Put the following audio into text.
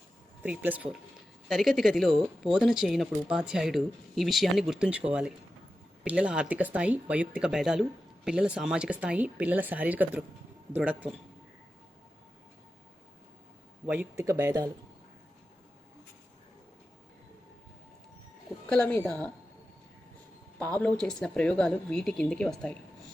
3+4. తరగతి గదిలో బోధన చేయనప్పుడు ఉపాధ్యాయుడు ఈ విషయాన్ని గుర్తుంచుకోవాలి. పిల్లల ఆర్థిక స్థాయి, వైయక్తిక భేదాలు, పిల్లల సామాజిక స్థాయి, పిల్లల శారీరక దృఢత్వం. వైయక్తిక భేదాలు. కుక్కల మీద పావ్లోవ్ చేసిన ప్రయోగాలు వీటి కిందికి వస్తాయి.